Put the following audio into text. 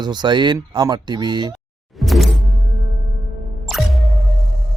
হোসাইন, আমার টিভি।